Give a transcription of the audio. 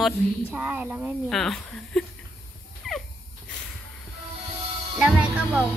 ด ใช่แล้วไม่มี อ้าว แล้วแม่ก็บอก